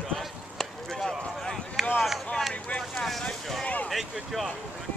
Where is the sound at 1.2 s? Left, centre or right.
Centre.